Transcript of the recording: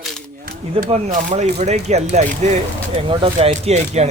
ഇതിപ്പോ നമ്മൾ ഇവിടേക്കല്ല, ഇത് എങ്ങോട്ടോ കയറ്റി അയക്കുകയാണ്.